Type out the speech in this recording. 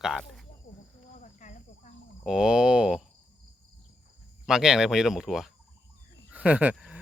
กาด โอ้ มาแห้งเลยพอนี้ดมหมกถั่ว